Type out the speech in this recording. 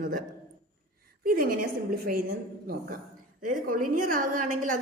ഇതെങ്ങനെയാണ് സിംപ്ലിഫൈ ചെയ്യുന്നത് നോക്കാം. അതായത് കൊളീനിയർ ആകുകയാണെങ്കിൽ.